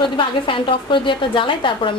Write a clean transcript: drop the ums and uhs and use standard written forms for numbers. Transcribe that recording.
করে দিব। আগে ফ্যানটা অফ করে দিয়ে একটা জ্বালাই, তারপর আমি।